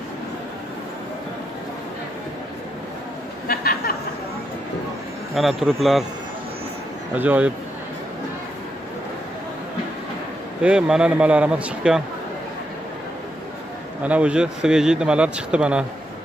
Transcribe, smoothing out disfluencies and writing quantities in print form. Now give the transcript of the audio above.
Mana turiblar. Ajoyib. Mana nimalarimiz chiqqan. Mana уже свежий nimalar chiqdi mana.